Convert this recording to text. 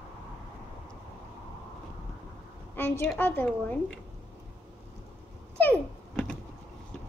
And your other one too.